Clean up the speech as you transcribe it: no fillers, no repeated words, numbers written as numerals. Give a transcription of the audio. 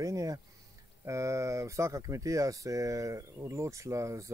Slovenije. Vsaka kmetija se je odločila za